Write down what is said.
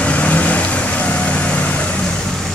(no speech)